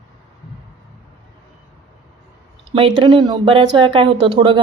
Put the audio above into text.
मैत्रिणींनो, बऱ्याच वेळा काय होतं, थोडं.